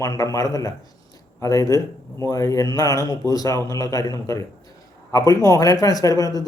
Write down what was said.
മണ്ടന്മാരെന്നല്ല, അതായത് എന്നാണ് 30 ദിവസം ആവുന്നുള്ള കാര്യം നമുക്കറിയാം. അപ്പോൾ ഈ മോഹൻലാൽ ഫാൻസുകാർ പറയുന്നത്.